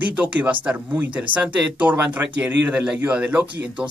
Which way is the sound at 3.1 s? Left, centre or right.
Centre.